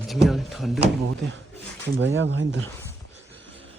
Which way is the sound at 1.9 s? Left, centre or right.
Right.